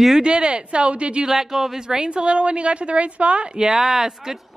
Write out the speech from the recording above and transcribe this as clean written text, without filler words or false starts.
You did it. So did you let go of his reins a little when you got to the right spot? Yes, good.